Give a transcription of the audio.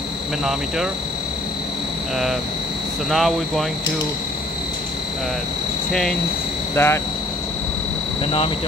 Manometer. So now we're going to change that manometer.